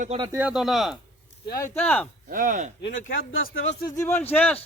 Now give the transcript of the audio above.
কটা টিয়া দো না। চাইতাম। হ্যাঁ। এনে খেত বেচতে বেচতে জীবন শেষ।